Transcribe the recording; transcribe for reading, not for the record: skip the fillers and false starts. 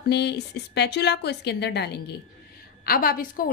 अपने इस स्पैचुला को इसके अंदर डालेंगे। अब आप इसको